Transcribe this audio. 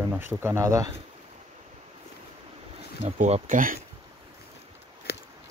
Sztuka Nada na pułapkę.